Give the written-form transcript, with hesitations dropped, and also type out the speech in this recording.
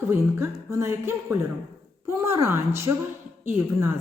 Морквинка, вона яким кольором? Помаранчева, і в нас.